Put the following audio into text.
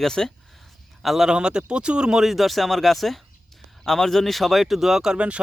গেছে। আল্লাহর রহমতে প্রচুর মরিচ ধরছে আমার গাছে। আমার জন্য সবাই একটু দোয়া করবেন।